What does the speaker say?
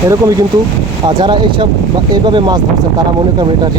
এরকমই কিন্তু যারা এইসব এইভাবে মাছ ধরছেন তারা মনে করবেন এটা।